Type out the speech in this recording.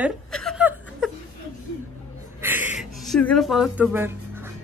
She's gonna fall off the bed.